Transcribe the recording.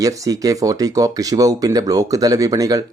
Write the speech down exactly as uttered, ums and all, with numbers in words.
F C K, Horticorp, കൃഷിവകുപ്പിന്റെ block തല വിപണികൾ.